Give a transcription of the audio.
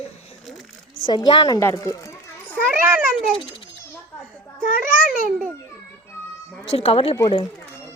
சரியான நண்டா இருக்கு. சரியான நண்டு. சரியான நண்டு. சரி, கவரில் போடு.